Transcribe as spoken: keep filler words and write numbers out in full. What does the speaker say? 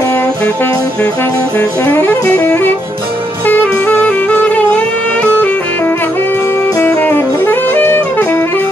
(no speech)